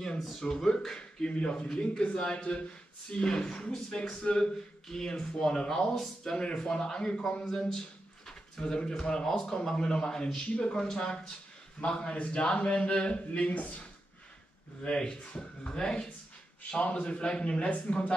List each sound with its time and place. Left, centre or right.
0.2 s speech: centre
0.5 s a man's voice: centre
8.3 s a sound: centre
9.0 s a man's voice: centre; by 13.8 s left
14.8 s a man's voice: left